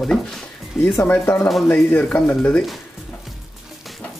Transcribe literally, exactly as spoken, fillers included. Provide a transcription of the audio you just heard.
മതി. ഈ സമയത്താണ് നമ്മൾ നെയ്യ് ചേർക്കാൻ നല്ലത്.